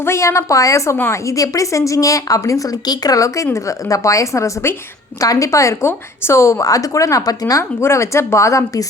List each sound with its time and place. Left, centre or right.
0.0 s a woman's voice: left
0.9 s a woman's voice: left
1.3 s a woman's voice: left
7.9 s a woman's voice: left